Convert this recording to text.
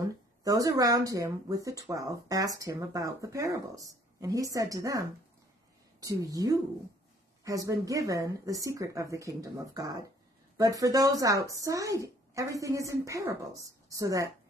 Those around him with the 12 asked him about the parables. And he said to them, "To you has been given the secret of the kingdom of God. But for those outside, everything is in parables, so that